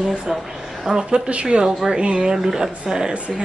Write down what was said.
So I'm gonna flip the tree over and do the other side. See